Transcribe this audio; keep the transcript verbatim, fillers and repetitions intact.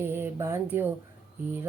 બાંધ્યો.